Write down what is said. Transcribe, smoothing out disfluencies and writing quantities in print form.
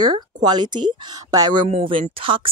Quality by removing toxins.